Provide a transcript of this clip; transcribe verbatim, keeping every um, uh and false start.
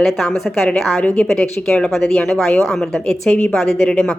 താമസക്കാരുടെ ആരോഗ്യ പരിരക്ഷയ്ക്കായുള്ള പദ്ധതിയാണ് വയോ അമൃതം. H I V ബാധിതരുടെ.